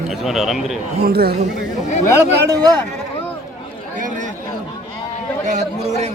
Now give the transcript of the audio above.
ಯಜಮಾನ್ರ, ಆರಾಮ್ರಿ? ಹ್ಞೂ ರೀ, ಆರಾಮ್.